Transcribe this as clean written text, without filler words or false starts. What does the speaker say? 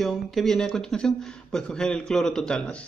Que viene a continuación, pues coger el cloro total.